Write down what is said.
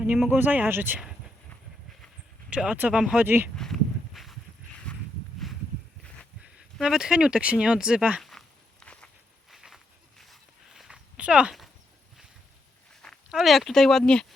Nie mogą zajarzyć. Czy o co wam chodzi? Nawet Heniutek się nie odzywa. Co? Ale jak tutaj ładnie.